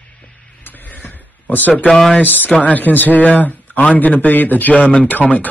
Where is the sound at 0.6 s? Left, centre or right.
Left.